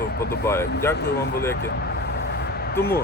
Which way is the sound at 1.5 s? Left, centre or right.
Left.